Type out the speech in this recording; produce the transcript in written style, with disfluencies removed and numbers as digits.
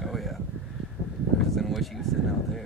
Oh yeah. I'm just gonna wish he was sitting out there.